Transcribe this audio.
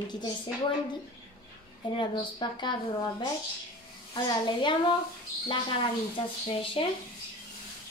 23 secondi e noi abbiamo spaccato, vabbè. Allora leviamo la calamita specie.